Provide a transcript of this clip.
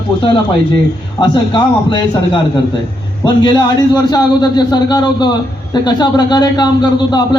पोचायला पाहिजे, असं काम आपलं हे सरकार करत आहे. पण गेल्या 2.5 वर्षा अगोदर जे सरकार होतं ते कशा प्रकारे काम करत होतं आपल्या.